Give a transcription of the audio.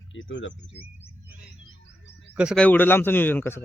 तुळजापूरची. कसं काय एवढं लांबचं नियोजन कसं?